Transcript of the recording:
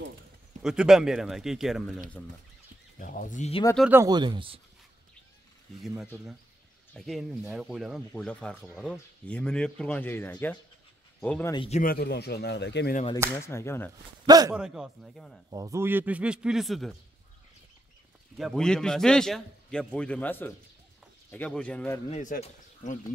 O'tib ham beraman aka 2,5 million so'mdan. Ya hozir 24 dan qo'ydingiz. 24 dan. Aka endi nari qo'ylarman, bu qo'ylar farqi bor-ku. Yemini yeb turgan joyidan aka. Bo'ldi mana 24 dan o'sha narxda aka, men ham haligi emasman aka mana. Bor aka olsin aka mana. Hozir u 75 plyus edi. Gap Bu 75. Gap bo'yda emas u. Aka bu jonivorni esa.